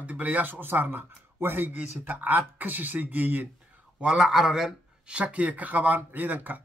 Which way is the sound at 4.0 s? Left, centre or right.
Centre.